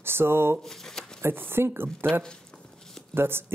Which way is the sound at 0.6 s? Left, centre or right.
Centre.